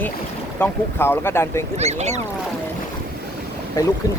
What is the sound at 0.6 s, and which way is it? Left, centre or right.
Speech, centre.